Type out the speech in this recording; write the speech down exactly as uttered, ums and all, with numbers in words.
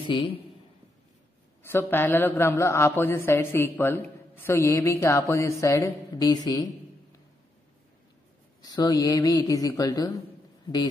So ప్యారలలోగ్రామ్లో opposite sides equal. So ఏబికి opposite side D C. So A B it is equal to D.